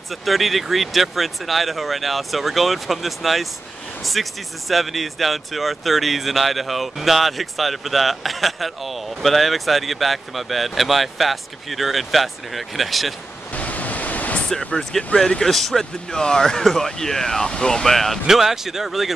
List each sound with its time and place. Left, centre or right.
0.1 s speech: centre
13.5 s waves: left
14.8 s speech: centre
18.2 s speech: centre